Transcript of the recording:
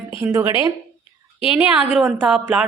ಹಿಂದುಗಡೆ ಏನೇ ಆಗಿರುವಂತಹ ಪ್ಲಾಟ್.